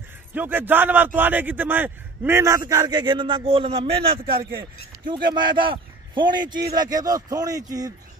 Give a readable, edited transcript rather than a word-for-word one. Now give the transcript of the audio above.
کیونکہ جانور تہاݙے کیتے میں محنت کر کے گھندا، ڳولنا محنت کر کے، کیونکہ میں تاں سوہݨی چیز رکھیسو، سوہݨی چیز۔